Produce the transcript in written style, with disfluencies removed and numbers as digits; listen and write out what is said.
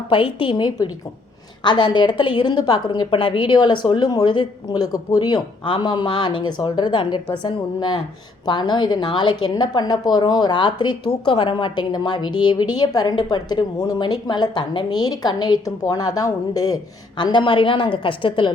பைத்தியமே பிடிக்கும். அது அந்த இடத்துல இருந்து பார்க்குறவங்க, இப்போ நான் வீடியோவில் சொல்லும் பொழுது உங்களுக்கு புரியும். ஆமாம்மா, நீங்கள் சொல்கிறது 100% உண்மை. பணம் இது நாளைக்கு என்ன பண்ண போகிறோம், ராத்திரி தூக்கம் வர மாட்டேங்குதும்மா, விடிய விடிய பரண்டு படுத்துட்டு 3 மணிக்கு மேலே தன்னை மீறி கண்ணை இழுத்தும் போனால் தான் உண்டு. அந்த மாதிரிலாம் நாங்கள் கஷ்டத்தில்.